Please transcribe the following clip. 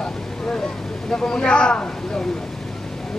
இந்த பொம்மைக்கா?